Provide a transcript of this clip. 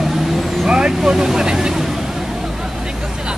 Hayi khona.